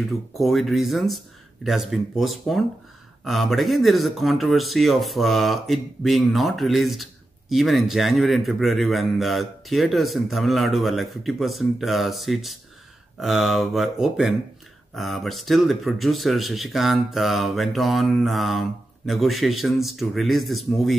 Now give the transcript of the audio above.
Due to COVID reasons, it has been postponed. But again, there is a controversy of it being not released even in January and February when the theaters in Tamil Nadu were like 50% seats were open. But still, the producer Sashikanth went on negotiations to release this movie.